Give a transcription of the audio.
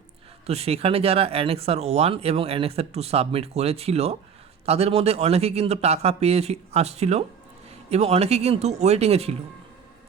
তো সেখানে যারা অ্যানেক্সার 1 এবং অ্যানেক্সার 2 সাবমিট করেছিল, তাদের মধ্যে অনেকে কিন্তু টাকা পেয়ে আসছিল এবং অনেকে কিন্তু ওয়েটিংয়ে ছিল।